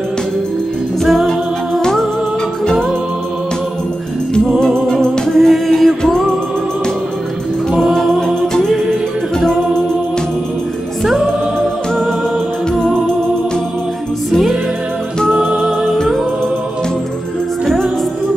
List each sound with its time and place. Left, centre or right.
1.0 s music: centre
1.8 s music: centre
4.6 s music: centre
7.9 s music: centre
12.7 s music: centre